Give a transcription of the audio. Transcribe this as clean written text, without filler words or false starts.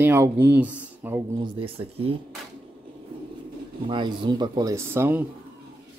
Tem alguns desses aqui. Mais um para coleção.